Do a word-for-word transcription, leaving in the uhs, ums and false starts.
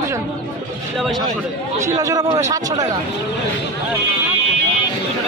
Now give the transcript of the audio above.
শিলা জোড়া পড়বে সাতশো টাকা।